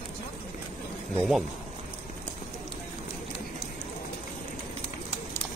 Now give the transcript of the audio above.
너무한다.